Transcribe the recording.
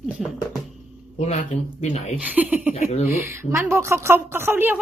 พูดมาถึงปีไหน อยากรู้ มันบอกเขาเรียก